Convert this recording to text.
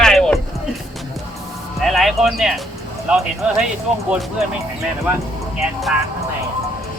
ง่ายหมด หลายๆคนเนี่ย เราเห็นว่าเฮ้ยช่วงบนเพื่อนไม่แข็งแรงแต่ว่าแกนกลางข้างใน